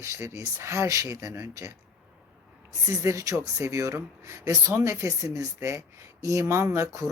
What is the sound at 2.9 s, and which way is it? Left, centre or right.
Speech, right.